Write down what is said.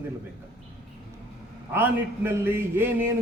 ನಿಲ್ಲಬೇಕು. ಆ ನಿಟ್ಟಿನಲ್ಲಿ ಏನೇನು.